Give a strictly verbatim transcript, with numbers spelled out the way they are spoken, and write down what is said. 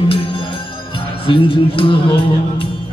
星星之后。